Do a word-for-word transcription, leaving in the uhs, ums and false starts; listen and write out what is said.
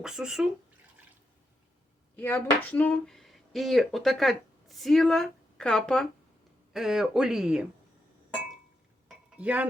Уксусу яблучного і отака ціла капа е, олії. Я